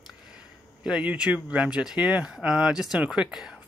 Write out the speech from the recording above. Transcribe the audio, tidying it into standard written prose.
G'day YouTube, Ramjet here. Just doing a quick